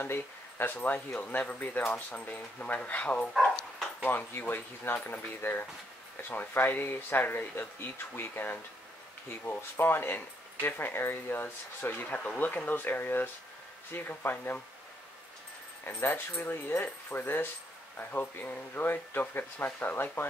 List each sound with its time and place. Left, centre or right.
0.0 s speech: left
4.0 s speech: left
15.8 s speech: left